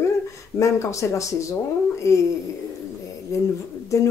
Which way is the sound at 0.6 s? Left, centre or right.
Left.